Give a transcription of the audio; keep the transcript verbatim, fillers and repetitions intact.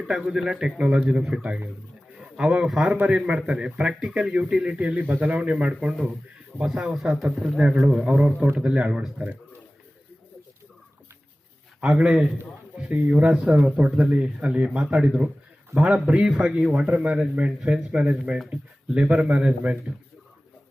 Fit ಆಗೋದಿಲ್ಲ, ಟೆಕ್ನಾಲಜಿನೂ fit ಆಗೋದಿಲ್ಲ. ಆವಾಗ ಫಾರ್ಮರ್ ಏನು ಮಾಡ್ತಾನೆ, ಪ್ರಾಕ್ಟಿಕಲ್ ಯುಟಿಲಿಟಿಯಲ್ಲಿ ಬದಲಾವಣೆ ಮಾಡಿಕೊಂಡು ಹೊಸ ಹೊಸ ತಂತ್ರಜ್ಞಾನಗಳು ಅವ್ರವ್ರ ತೋಟದಲ್ಲಿ ಅಳವಡಿಸ್ತಾರೆ. ಆಗಲೇ ಶ್ರೀ ಯುವರಾಜ್ ಸರ್ ತೋಟದಲ್ಲಿ ಅಲ್ಲಿ ಮಾತಾಡಿದರು. ಬಹಳ ಬ್ರೀಫ್ ಆಗಿ water management, fence management, labour management.